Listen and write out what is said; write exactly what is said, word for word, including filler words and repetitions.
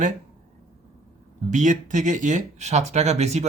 B এর থেকে এ সাত টাকা বেশি।